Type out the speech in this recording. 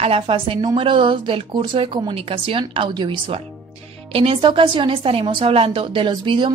A la fase número 2 del curso de comunicación audiovisual. En esta ocasión estaremos hablando de los.